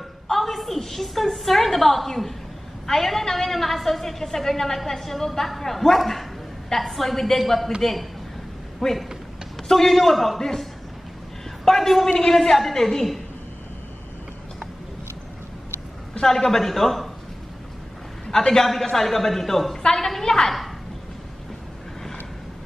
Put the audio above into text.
Obviously, she's concerned about you. Ayaw lang namin na ma-associate ka sa girl na may questionable background. What? That's why we did what we did. Wait, so you knew about this? Bakit di mo pinigilan si Ate Teddy? Kasali ka ba dito? Ate Gabby, kasali ka ba dito? Kasali kaming lahat.